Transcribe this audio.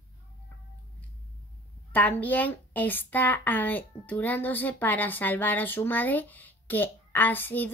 También está aventurándose para salvar a su madre, que ha sido.